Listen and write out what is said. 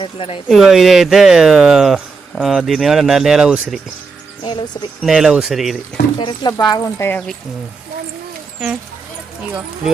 ఇగో ఇదైతే దీన్ని ఏమంటారు, నేల ఉసిరి. నేల ఉసిరి. నేల ఉసిరి ఇది. పెరట్లో బాగుంటాయి అవి. ఇగో.